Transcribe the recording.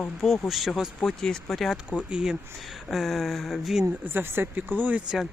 Богу, що Господь є в порядку і Він за все піклується.